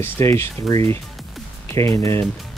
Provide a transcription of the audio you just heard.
Stage 3 K&N.